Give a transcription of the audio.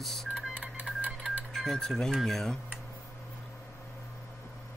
Transylvania.